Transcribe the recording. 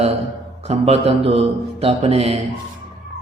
ಕಂಬ ತಂದು ಸ್ಥಾಪನೆ.